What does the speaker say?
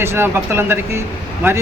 చేసిన భక్తులందరికీ మరియు.